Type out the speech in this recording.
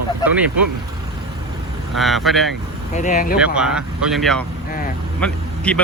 ตรงนี้ปุ๊บไฟแดง ไฟแดงเลี้ยวขวา ตรงอย่างเดียว มันพี่เบิ่ง